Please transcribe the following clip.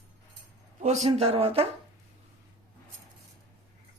పోసిన తర్వాత.